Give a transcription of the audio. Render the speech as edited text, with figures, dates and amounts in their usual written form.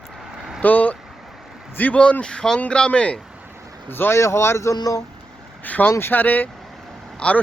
তো জীবন সংগ্রামে জয় হওয়ার জন্য, সংসারে আরও।